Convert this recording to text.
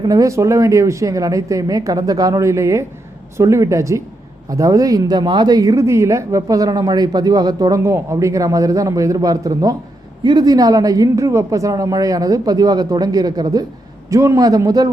ஏற்கனவே சொல்ல வேண்டிய விஷயங்கள் அனைத்தையுமே கடந்த காணொலியிலேயே சொல்லிவிட்டாச்சு. அதாவது இந்த மாத இறுதியில் வெப்பசலன மழை பதிவாக தொடங்கும் அப்படிங்கிற மாதிரி தான் நம்ம எதிர்பார்த்திருந்தோம். இறுதி நாளான இன்று வெப்பசலன மழையானது பதிவாக தொடங்கி இருக்கிறது. ஜூன் மாதம் முதல்